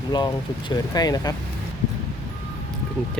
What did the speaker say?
ำรองฉุกเฉินให้นะครับ กุญแจ